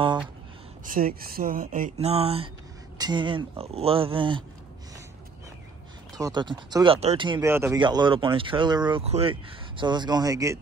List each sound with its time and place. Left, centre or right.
0.9 s speech: right
6.1 s speech: centre